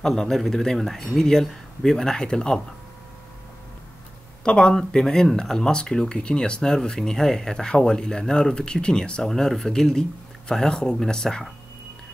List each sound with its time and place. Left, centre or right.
0.0 s speech: centre
4.5 s speech: centre